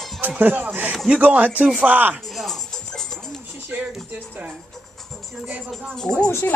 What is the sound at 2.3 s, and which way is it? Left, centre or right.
Music, centre.